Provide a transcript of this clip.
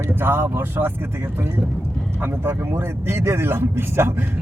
যা ভরসা আজকে থেকে তুই, আমি তোকে মুড়ে দিয়ে দিলাম হিসাব।